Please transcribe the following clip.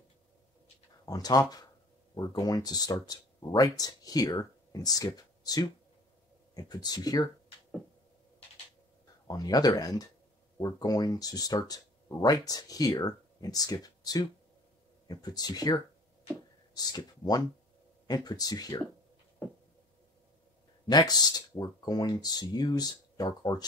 On top, we're going to start right here and skip 2 and put 2 here. On the other end, we're going to start right here and skip 2 and put 2 here, skip 1 and put 2 here. Next, we're going to use Dark Arch.